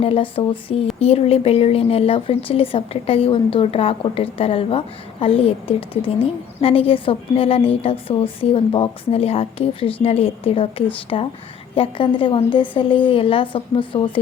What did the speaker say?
ಎಲ್ಲ ಸೋಸಿ ಈರುಳ್ಳಿ ಬೆಳ್ಳುಳ್ಳಿನೆಲ್ಲ ಫ್ರಿಜ್ಜಲ್ಲಿ ಸಪ್ರೇಟಾಗಿ ಒಂದು ಡ್ರಾ ಕೊಟ್ಟಿರ್ತಾರಲ್ವ, ಅಲ್ಲಿ ಎತ್ತಿಡ್ತಿದ್ದೀನಿ. ನನಗೆ ಸೊಪ್ಪನ್ನೆಲ್ಲ ನೀಟಾಗಿ ಸೋಸಿ ಒಂದು ಬಾಕ್ಸ್ನಲ್ಲಿ ಹಾಕಿ ಫ್ರಿಜ್ನಲ್ಲಿ ಎತ್ತಿಡೋಕ್ಕೆ ಇಷ್ಟ. ಯಾಕಂದರೆ ಒಂದೇ ಸಲ ಎಲ್ಲ ಸೊಪ್ಪನ್ನು ಸೋಸಿ.